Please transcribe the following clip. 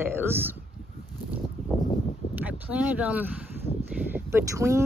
I planted them between.